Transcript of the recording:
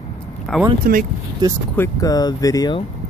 I wanted to make this quick video.